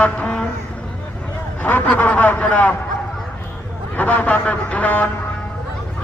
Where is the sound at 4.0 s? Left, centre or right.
Left.